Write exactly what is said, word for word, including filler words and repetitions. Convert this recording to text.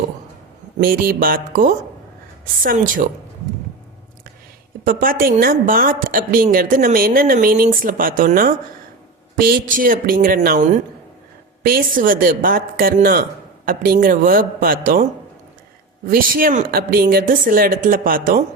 मेरी बात को समझो. இப்போ பார்த்தீங்கன்னா பாத் அப்படிங்கிறது நம்ம என்னென்ன மீனிங்ஸில் பார்த்தோம்னா, பேச்சு அப்படிங்கிற நவுன், பேசுவது பாத் கர்னா அப்படிங்கிற வேர்ப் பார்த்தோம். விஷயம் அப்படிங்கிறது சில இடத்துல பார்த்தோம்.